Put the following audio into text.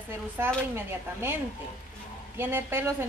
Ser usado inmediatamente. Tiene pelos en